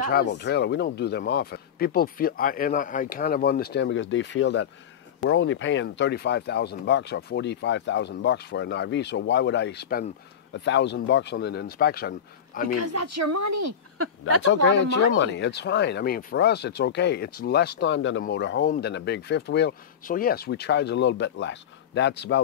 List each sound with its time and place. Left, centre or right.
0.0 s speech: left
12.7 s speech: right
14.0 s speech: right
14.4 s speech: left